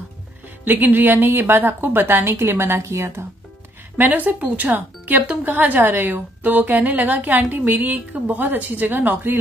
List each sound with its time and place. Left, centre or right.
0.7 s a woman's voice: right
4.0 s a woman's voice: right